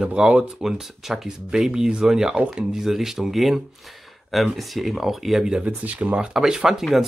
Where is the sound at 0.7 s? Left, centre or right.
Centre.